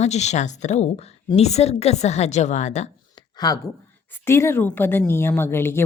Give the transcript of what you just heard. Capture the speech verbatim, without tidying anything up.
ಸಮಾಜಶಾಸ್ತ್ರವು ನಿಸರ್ಗ ಸಹಜವಾದ ಹಾಗೂ ಸ್ಥಿರ ರೂಪದ ನಿಯಮಗಳಿಗೆ.